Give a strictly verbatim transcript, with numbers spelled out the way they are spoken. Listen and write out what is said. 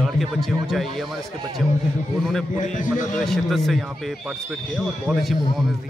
के बच्चे हों चाहे E M R S के बच्चे हों, उन्होंने पूरी मतलब जो है शिद्दत से यहाँ पे पार्टिसिपेट किया और बहुत अच्छी परफॉर्मेंस दी।